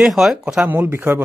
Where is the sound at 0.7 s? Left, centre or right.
Right.